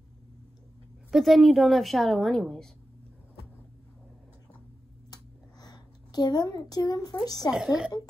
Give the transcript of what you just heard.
But then you don't have Shadow anyways. Give him to him for a second.